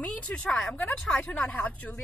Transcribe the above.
Me to try. I'm gonna try to not have jewelry.